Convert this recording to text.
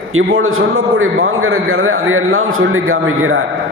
இப்பொழுது சொல்லக்கூடிய பாங்கு இருக்கிறது, அதையெல்லாம் சொல்லி காமிக்கிறார்.